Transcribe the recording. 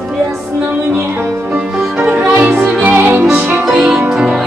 Известно мне про изменчивый твой.